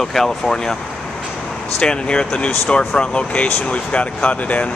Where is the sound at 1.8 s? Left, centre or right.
Centre.